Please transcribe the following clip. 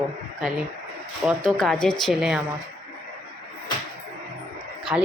খালি কত কাজের ছেলে আমার। খালি।